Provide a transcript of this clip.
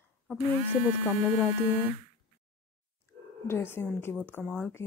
अपनी एज से बहुत कम नज़र आती हैं। ड्रेसें उनकी बहुत कमाल की।